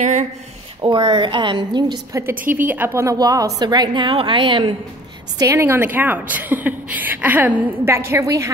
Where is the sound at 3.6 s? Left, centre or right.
Right.